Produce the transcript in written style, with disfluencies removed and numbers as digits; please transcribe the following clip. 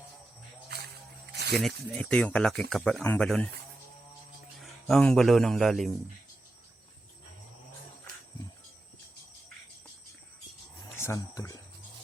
Ganit, ito yung kalaki ang balon. Ang balon ng lalim. Santol.